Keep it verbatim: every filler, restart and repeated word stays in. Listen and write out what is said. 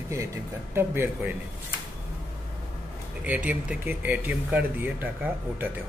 ATM কার্ডটা বের করে নিই। এটিএম থেকে এটিএম কার্ড দিয়ে টাকা উঠাতে হয়।